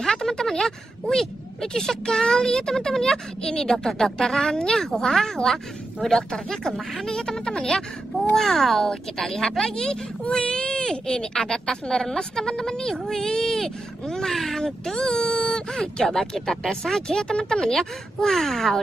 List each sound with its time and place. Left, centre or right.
0.0 s speech: centre
17.7 s speech: centre